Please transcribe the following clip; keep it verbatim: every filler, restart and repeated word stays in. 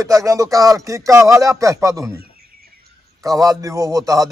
Tá grande o cavalo aqui, cavalo é a peste para dormir. Cavalo de vovô tava.